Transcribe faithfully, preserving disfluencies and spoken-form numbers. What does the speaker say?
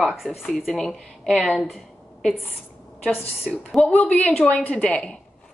Box of seasoning, and it's just soup. What we'll be enjoying today.